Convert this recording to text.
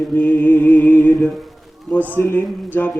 বীর মুসলিম জাগে।